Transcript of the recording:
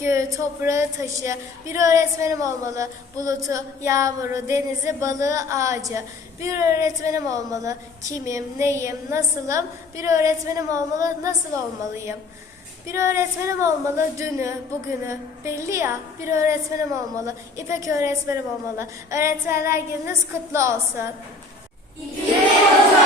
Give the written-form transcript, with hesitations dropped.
Göğü, toprağı, taşı, bir öğretmenim olmalı. Bulutu, yağmuru, denizi, balığı, ağacı. Bir öğretmenim olmalı. Kimim, neyim, nasılım? Bir öğretmenim olmalı, nasıl olmalıyım? Bir öğretmenim olmalı, dünü, bugünü, belli ya. Bir öğretmenim olmalı, İpek öğretmenim olmalı. Öğretmenler gününüz kutlu olsun.